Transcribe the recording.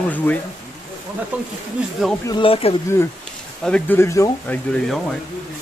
Jouer. On attend qu'ils finissent de remplir le lac avec de l'évian. Avec de l'évian, ouais.